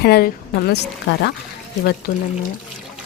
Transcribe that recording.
ಎಲ್ಲರಿಗೂ ನಮಸ್ಕಾರ. ಇವತ್ತು ನಾನು